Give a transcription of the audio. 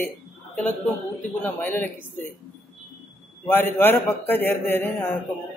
వికలత్వం పూర్తిగా ఉన్న మహిళలకు ఇస్తే వారి ద్వారా పక్కా చేరుతాయని నా యొక్క.